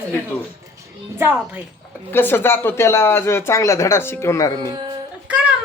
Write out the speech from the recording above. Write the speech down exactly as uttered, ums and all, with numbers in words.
तू जावा बाहेर. कसं जातो त्याला आज चांगला धडा शिकवणार मी. करा.